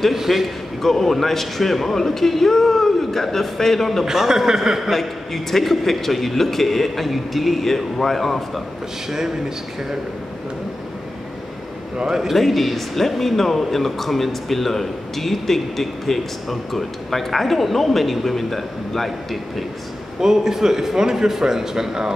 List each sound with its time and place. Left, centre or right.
0.1 s a man's voice: centre
0.8 s speech: centre
4.0 s a man's voice: centre
4.9 s speech: centre
12.0 s a man's voice: right
12.4 s speech: centre
20.2 s a man's voice: centre